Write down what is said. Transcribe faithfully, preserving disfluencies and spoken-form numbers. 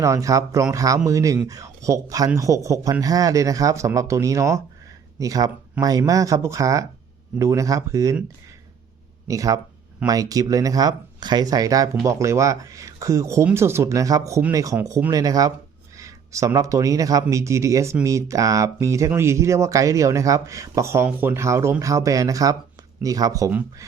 นอนครับ รองเท้ามือหนึ่ง หกพันหกร้อย หกพันห้าร้อย เลยนะครับสำหรับตัวนี้เนาะ นี่ครับใหม่มากครับลูกค้าดูนะครับพื้น นี่ครับใหม่กริบเลยนะครับ ใครใส่ได้ผมบอกเลยว่า คือคุ้มสุดๆนะครับ คุ้มในของคุ้มเลยนะครับ สำหรับตัวนี้นะครับมี จี ดี เอส มีอ่ามีเทคโนโลยีที่เรียกว่า Guide Rail นะครับ ประคองโคนเท้าล้มเท้าแบนนะครับ นี่ครับผม